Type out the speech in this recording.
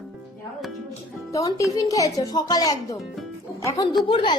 তখন টিফিন খেয়েছো সকালে একদম, এখন দুপুর বেলা।